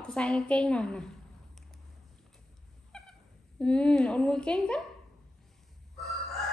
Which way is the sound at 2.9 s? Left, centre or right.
Centre.